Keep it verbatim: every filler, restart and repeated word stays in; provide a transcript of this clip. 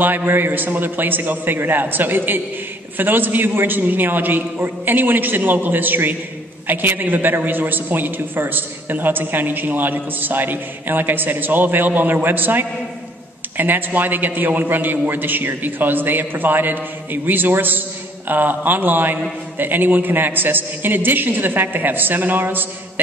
Library or some other place to go figure it out. So it, it, for those of you who are interested in genealogy or anyone interested in local history, I can't think of a better resource to point you to first than the Hudson County Genealogical Society. And like I said, it's all available on their website. And that's why they get the Owen Grundy Award this year, because they have provided a resource uh, online that anyone can access, in addition to the fact they have seminars.